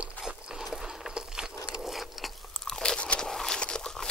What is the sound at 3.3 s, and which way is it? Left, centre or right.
Walk, centre.